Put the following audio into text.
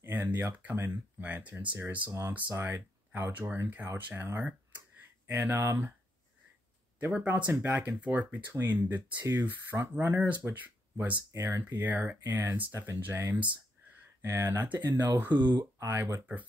In the upcoming Lantern series alongside Hal Jordan, Kyle Chandler. And they were bouncing back and forth between the two front runners, which was Aaron Pierre and Stephan James. And I didn't know who I would prefer.